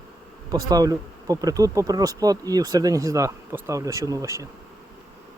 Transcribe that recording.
Поставлю попри тут, попри розплод і всередині гнізда поставлю ще одну вощину.